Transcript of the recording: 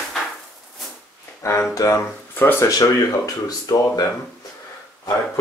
And first I show you how to store them. I